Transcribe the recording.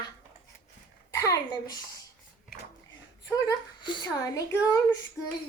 Terlemiş. Sonra bir tane görmüş göz.